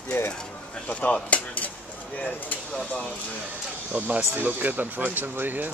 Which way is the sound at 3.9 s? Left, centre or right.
Right.